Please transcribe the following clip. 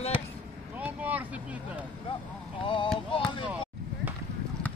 No mercy, Peter. Oh, volleyball.